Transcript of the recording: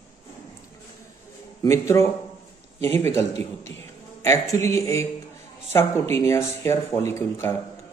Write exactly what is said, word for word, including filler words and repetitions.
मित्रों, यहीं पे गलती होती है। एक्चुअली ये एक subcutaneous hair follicle का।